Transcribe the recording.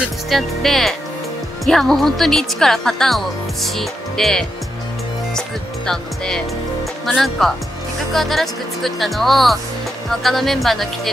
しちゃって、いやもう本当に一からパターンを敷いて作ったので、まあなんかせっかく新しく作ったのを他のメンバーの着て